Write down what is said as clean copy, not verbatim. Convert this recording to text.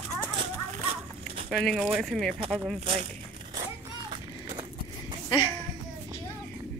Running away from your problems, like.